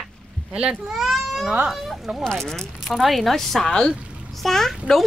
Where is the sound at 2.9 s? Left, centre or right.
Centre.